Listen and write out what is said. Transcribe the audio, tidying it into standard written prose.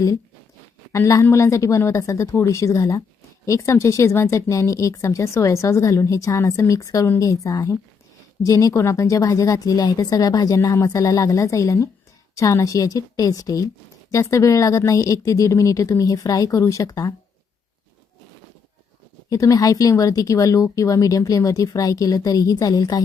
आणि लहान मुलांसाठी बनवत असाल तर थोडीशीच घाला. 1 चमचा शेजवान चटणी आणि 1 चमचा सोया सॉस घालून हे छान असं मिक्स करून घ्यायचं आहे, जेणेकरून आपण ज्या भाज्या घातलेल्या आहेत त्या सगळ्या भाज्यांना हा मसाला लागला जाईल आणि छान अशी याची टेस्ट येईल. जास्त वेळ लागत नाही, 1 ते 1.5 मिनिटे तुम्ही हे फ्राय करू शकता. हे तुम्ही हाय फ्लेमवरती किंवा लो किंवा मीडियम फ्लेमवरती फ्राय केलं तरीही चालेल. काही.